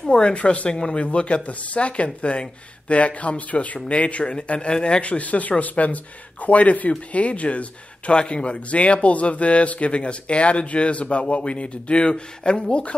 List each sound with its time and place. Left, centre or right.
0.0 s speech: left
0.7 s speech: left